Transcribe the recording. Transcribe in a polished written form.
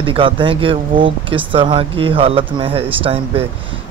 दिखाते हैं कि वो किस तरह की हालत में है इस टाइम पे।